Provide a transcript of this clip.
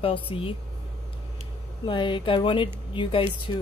FLC. Like, I wanted you guys to